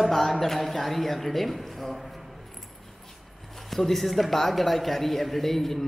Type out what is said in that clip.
Bag that I carry every day. So this is the bag that I carry every day in.